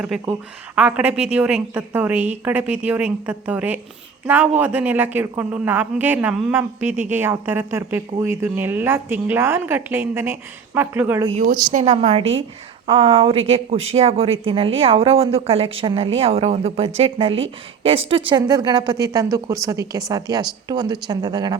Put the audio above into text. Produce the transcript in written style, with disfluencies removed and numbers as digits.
ತರಬೇಕು, ಆ ಕಡೆ ಬೀದಿಯವ್ರು ಹೆಂಗೆ ತತ್ತವ್ರೆ, ಈ ಕಡೆ ಬೀದಿಯವ್ರು ಹೆಂಗೆ ತತ್ತವ್ರೆ, ನಾವು ಅದನ್ನೆಲ್ಲ ಕೇಳಿಕೊಂಡು ನಮಗೆ ನಮ್ಮ ಬೀದಿಗೆ ಯಾವ ಥರ ತರಬೇಕು, ಇದನ್ನೆಲ್ಲ ತಿಂಗ್ಳಾನುಗಟ್ಲೆಯಿಂದನೇ ಮಕ್ಕಳುಗಳು ಯೋಚನೆನ ಮಾಡಿ ಅವರಿಗೆ ಖುಷಿಯಾಗೋ ರೀತಿಯಲ್ಲಿ ಅವರ ಒಂದು ಕಲೆಕ್ಷನ್ನಲ್ಲಿ, ಅವರ ಒಂದು ಬಜೆಟ್ನಲ್ಲಿ ಎಷ್ಟು ಚೆಂದದ ಗಣಪತಿ ತಂದು ಕೂರಿಸೋದಕ್ಕೆ ಸಾಧ್ಯ ಅಷ್ಟು ಒಂದು ಚೆಂದದ.